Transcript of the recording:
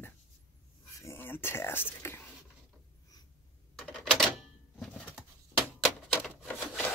Fantastic.